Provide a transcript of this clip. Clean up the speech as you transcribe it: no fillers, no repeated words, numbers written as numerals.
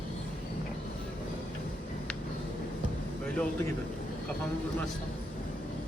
Böyle oldu gibi. Kafamı vurmazsam.